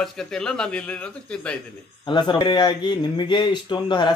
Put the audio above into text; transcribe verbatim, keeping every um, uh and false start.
ಅವಶ್ಯಕತೆ ಇಲ್ಲ, ನಾನು ಇಲ್ಲಿರೋದಕ್ಕೆ ಸಿದ್ಧ ಇದ್ದೀನಿ. ಅಲ್ಲ ಸರ್, ಬೇರೆಯಾಗಿ ನಿಮಗೆ ಇಷ್ಟೊಂದು.